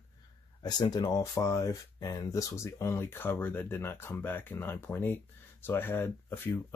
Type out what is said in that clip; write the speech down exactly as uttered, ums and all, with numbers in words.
I sent in all five, and this was the only cover that did not come back in nine point eight. So I had a few.